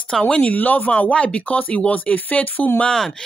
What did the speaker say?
Am, when he love am. Why? Because he was a faithful man.